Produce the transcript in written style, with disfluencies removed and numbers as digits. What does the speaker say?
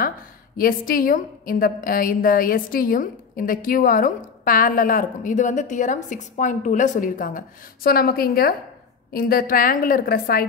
எஸ்டியும் இந்த எஸ்டியும் இந்த கியூஆரும் பேரலாக இருக்கும். இது வந்து தியரம் 6.2ல் சொல்லியிருக்காங்க. ஸோ நமக்கு இங்கே இந்த ட்ரையாங்கிள் இருக்கிற சைட்.